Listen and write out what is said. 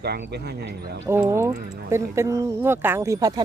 กลางไปห้าใหญ่แล้ว โอ้ เป็นงัวกลางที่พัฒ